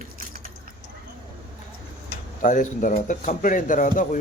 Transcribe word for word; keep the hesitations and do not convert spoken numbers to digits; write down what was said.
తయారు చేసుకున్న తర్వాత, కంప్లీట్ అయిన తర్వాత ఒక.